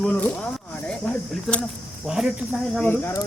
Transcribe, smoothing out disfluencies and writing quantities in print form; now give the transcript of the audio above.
వాడు దళితులను వాడు ఎట్లున్నాడు వాడు?